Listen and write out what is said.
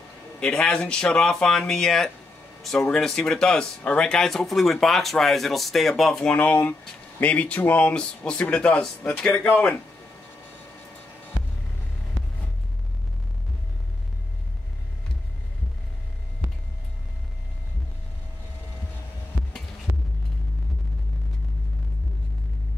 It hasn't shut off on me yet, so we're gonna see what it does. All right, guys, hopefully with box rise, it'll stay above 1 ohm, maybe 2 ohms. We'll see what it does. Let's get it going.